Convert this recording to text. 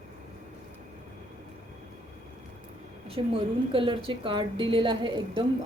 असे मरून कलरचे काठ दिलेलं आहे एकदम.